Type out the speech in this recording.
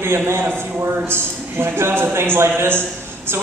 Be a man of few words when it comes to things like this. So.